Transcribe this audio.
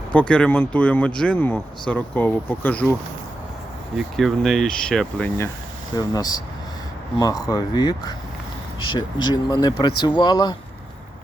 Поки ремонтуємо джинму 40-ву, покажу, яке в неї щеплення. Це в нас маховик. Ще джинма не працювала.